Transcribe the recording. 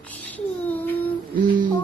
Ừ.